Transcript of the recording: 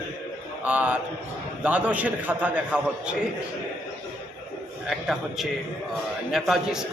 আর দ্বাদশের খাতা দেখা হচ্ছে, একটা হচ্ছে নেতাজি।